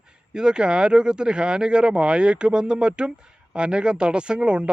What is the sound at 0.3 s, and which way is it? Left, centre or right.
Speech, right.